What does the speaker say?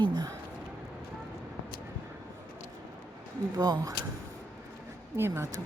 Bo nie ma tu.